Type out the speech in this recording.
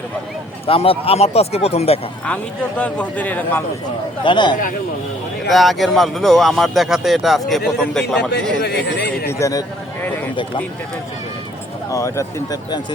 তা আমার তো আজকে প্রথম দেখা। আমি তো 10 বছর ধরে এটা মাল বেচি। তাই না? এটা আগের মাল হলেও আমার দেখাতে এটা আজকে প্রথম দেখলাম আর কি। এই ডিজাইনের প্রথম দেখলাম। তিনটা পেন্সিল। ও, এটা তিনটা পেন্সিল।